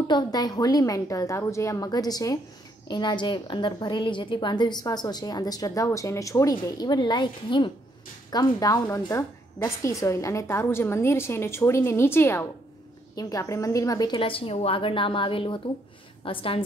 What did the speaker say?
Off thy holy mantle, તારું જે આ મગજ છે એના જે અંદર ભરેલી જેટલી પણ અંધવિશ્વાસો છે, અંધશ્રદ્ધાઓ છે, એને છોડી દે. Even like him come down on the dusty soil, અને તારું જે મંદિર છે એને છોડીને નીચે આવો. કેમ કે આપણે મંદિરમાં બેઠેલા છીએ એવું આગળનામાં આવેલું હતું સ્ટાન્ઝા.